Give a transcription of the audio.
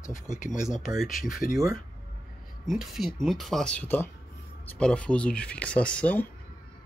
Então ficou aqui mais na parte inferior. Muito, muito fácil, tá? Os parafusos de fixação.